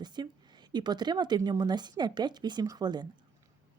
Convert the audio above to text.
І потримати в ньому насіння 5-8 хвилин.